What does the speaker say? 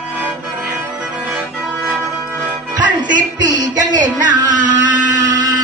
คัน 10 ปีจั่งเห็นหน้า